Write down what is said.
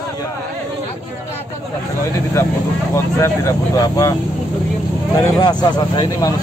Kalau ini tidak butuh konsep, tidak butuh apa, dari rasa saja ini manusia.